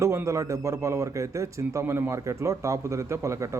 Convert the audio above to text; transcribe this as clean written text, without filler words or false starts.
270 రూపాయల వరకు అయితే చింతామణి మార్కెట్లో టాప్ ధర అయితే పలకటం.